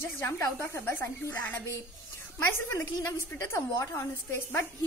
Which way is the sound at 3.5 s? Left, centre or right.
Left.